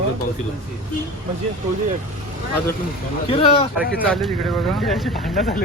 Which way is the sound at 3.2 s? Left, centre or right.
Centre.